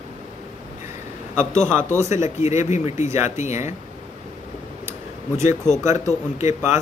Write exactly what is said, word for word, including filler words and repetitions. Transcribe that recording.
अब तो हाथों से लकीरें भी मिटी जाती हैं, मुझे खोकर तो उनके पास।